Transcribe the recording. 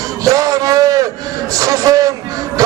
Yani sizin.